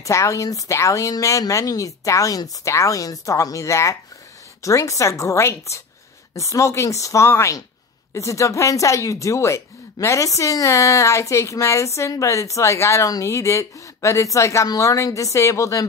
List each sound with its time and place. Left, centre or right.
0.0 s speech: left